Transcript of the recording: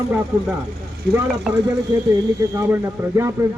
కాకుండా ఇవాళ ప్రజల చేత ఎన్నిక కాబడిన ప్రజాప్రతినిధి.